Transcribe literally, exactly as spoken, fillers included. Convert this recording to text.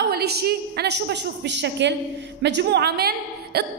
أول إشي أنا شو بشوف بالشكل؟ مجموعة من.